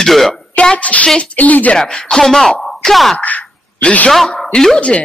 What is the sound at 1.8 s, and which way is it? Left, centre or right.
Speech, centre.